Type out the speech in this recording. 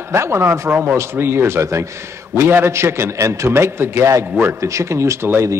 That went on for almost 3 years, I think. We had a chicken, and to make the gag work, the chicken used to lay the